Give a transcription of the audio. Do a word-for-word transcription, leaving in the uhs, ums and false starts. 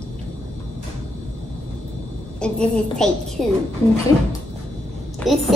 And this is take two. Okay. This.